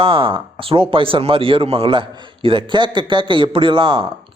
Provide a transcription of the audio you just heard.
Slow poison மாதிரி ஏறுமாங்கள்ல. இதை கேட்க கேட்க எப்படியெல்லாம்.